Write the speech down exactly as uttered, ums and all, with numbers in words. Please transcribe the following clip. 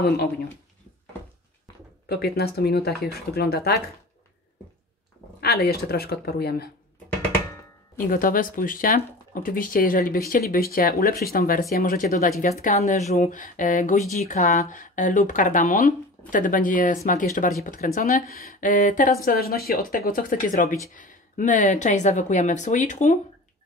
Ogniu. Po piętnastu minutach już wygląda tak, ale jeszcze troszkę odparujemy. I gotowe, spójrzcie. Oczywiście, jeżeli by chcielibyście ulepszyć tą wersję, możecie dodać gwiazdkę anyżu, goździka lub kardamon. Wtedy będzie smak jeszcze bardziej podkręcony. Teraz w zależności od tego, co chcecie zrobić. My część zawekujemy w słoiczku.